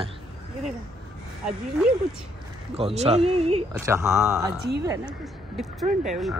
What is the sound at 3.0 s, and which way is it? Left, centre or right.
Speech, centre.